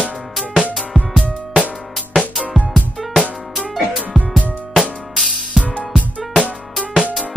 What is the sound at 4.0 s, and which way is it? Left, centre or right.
Music, right.